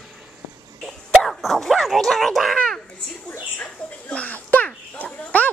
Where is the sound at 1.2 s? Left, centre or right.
Centre.